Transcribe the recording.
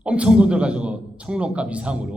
엄청 돈 들어가지고 청론값 이상으로.